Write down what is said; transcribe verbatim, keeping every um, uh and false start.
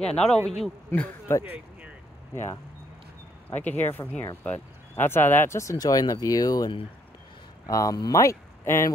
Yeah, not over you, but Yeah, you can hear it. Yeah. I could hear it from here, but outside of that, just enjoying the view and um, might and.